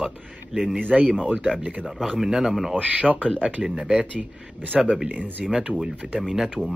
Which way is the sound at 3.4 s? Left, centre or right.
Right.